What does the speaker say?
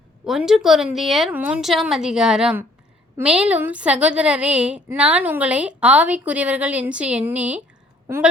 1 கொரிந்தியர் 3ஆம் அதிகாரம். மேலும் சகோதரரே, நான் உங்களை ஆவிக்குரியவர்கள் என்று எண்ணி உங்கள்.